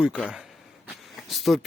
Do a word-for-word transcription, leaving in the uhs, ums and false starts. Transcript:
Сто.